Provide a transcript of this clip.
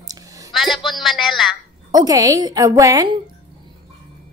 Malabon, Manila. Okay, when?